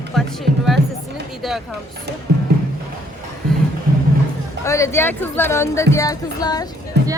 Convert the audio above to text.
Bahçeşehir Üniversitesi'nin İDEA kampüsü. Öyle diğer kızlar önde, diğer kızlar.